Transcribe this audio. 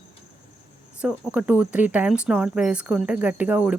So ఒక 2-3 times not వేసుకుంటే గట్టిగా.